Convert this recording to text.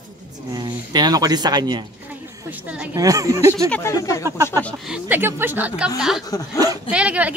Tinanong ko din sa kanya. Ay, push talaga. Push ka talaga. Push. Taga-push.com ka. Kaya lagi.